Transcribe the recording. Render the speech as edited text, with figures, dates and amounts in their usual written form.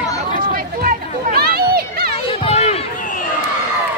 Dai, dai!